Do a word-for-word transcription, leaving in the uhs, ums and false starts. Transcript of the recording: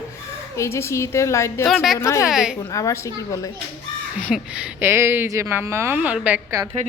এই যে সিঁড়িতে লাইট দেওয়া ছিল না, এই দেখুন আবার সে কি বলে। এই যে মাম্মাম ওর ব্যাগ কাঁধে।